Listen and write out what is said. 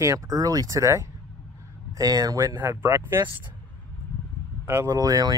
Camp early today and went and had breakfast at Little A'Le'Inn.